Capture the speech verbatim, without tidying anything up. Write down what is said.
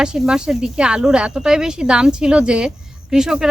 আশ্বিন মাসের দিকে আলুর এতটাই বেশি দাম ছিল যে কৃষকেরা।